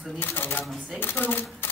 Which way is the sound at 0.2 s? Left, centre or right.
Left.